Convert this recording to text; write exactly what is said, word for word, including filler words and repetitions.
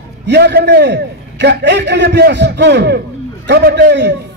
Ya kane ka Eklavya School kabadai.